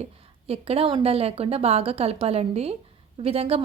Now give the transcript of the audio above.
ఎక్కడా ఉండలేకుండా బాగా కలపాలండి. ఈ విధంగా.